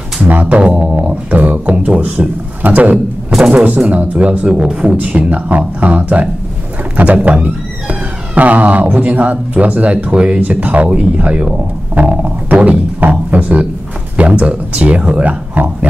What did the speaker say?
麻豆的工作室。那这个工作室呢，主要是我父亲啦，哈，他在管理。那我父亲他主要是在推一些陶艺，还有玻璃，就是两者结合啦，两。